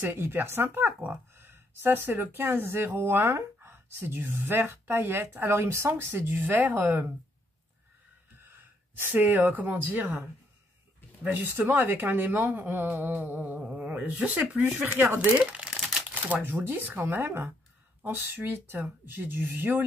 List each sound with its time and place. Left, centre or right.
0.0 s speech: right
8.5 s speech: right
11.2 s speech: right
15.3 s speech: centre
15.7 s crumpling: centre
16.1 s shuffling cards: right
16.4 s speech: right